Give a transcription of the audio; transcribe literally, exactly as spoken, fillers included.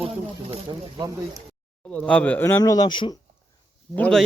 Abi önemli olan şu. Burada.